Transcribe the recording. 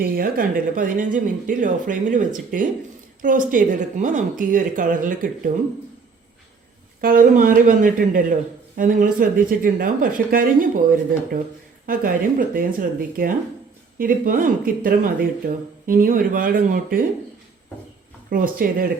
ചെയ്യുക. കണ്ടല്ലോ, 15 minute low ഫ്ലെയിമിൽ വെച്ചിട്ട് റോസ്റ്റ് ചെയ്തെടുക്കുമ്പോൾ നമുക്ക് ഈ ഒരു കളറിൽ കിട്ടും. കളറ് മാറി വന്നിട്ടുണ്ടല്ലോ, അത് നിങ്ങൾ ശ്രദ്ധിച്ചിട്ടുണ്ടാവും. പക്ഷെ കരിഞ്ഞു പോകരുത് കേട്ടോ, ആ കാര്യം പ്രത്യേകം ശ്രദ്ധിക്കുക. ഇതിപ്പോൾ നമുക്ക് ഇത്ര മതി കേട്ടോ. ഇനിയും ഒരുപാട് അങ്ങോട്ട് റോസ്റ്റ് ചെയ്തെടുക്കാം.